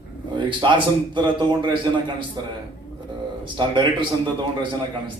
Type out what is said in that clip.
ಈಗ ಸ್ಟಾರ್ಸ್ ಅಂತ ತಗೊಂಡ್ರೆ ಎಷ್ಟು ಜನ ಕಾಣಿಸ್ತಾರೆ, ಸ್ಟಾರ್ ಡೈರೆಕ್ಟರ್ಸ್ ಅಂತ ತಗೊಂಡ್ರೆ ಎಷ್ಟು ಜನ ಕಾಣಿಸ್ತಾರೆ.